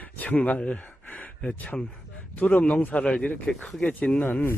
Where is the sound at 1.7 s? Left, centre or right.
Left.